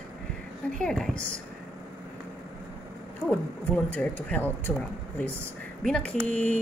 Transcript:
And here, guys, who would volunteer to help to wrap this binaki?